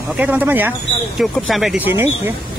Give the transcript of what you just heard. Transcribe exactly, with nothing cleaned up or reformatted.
Oke teman-teman ya, cukup sampai di sini ya.